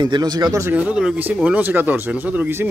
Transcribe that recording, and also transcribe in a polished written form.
El 11-14 que nosotros lo que hicimos, el 11-14, nosotros lo que hicimos.